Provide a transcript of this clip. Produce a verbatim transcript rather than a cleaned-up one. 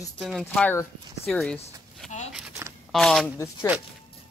Just an entire series. Huh? Um, this trip.